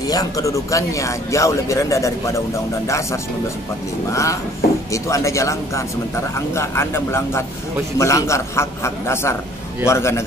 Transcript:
Yang kedudukannya jauh lebih rendah daripada Undang-Undang Dasar 1945 itu Anda jalankan, sementara Anda melanggar hak-hak dasar warga negara.